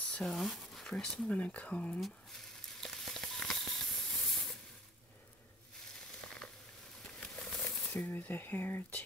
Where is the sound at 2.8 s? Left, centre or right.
Centre.